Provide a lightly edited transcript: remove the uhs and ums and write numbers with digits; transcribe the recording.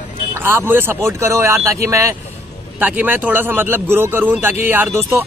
आप मुझे सपोर्ट करो यार, ताकि मैं थोड़ा सा मतलब ग्रो करूं, ताकि यार दोस्तों।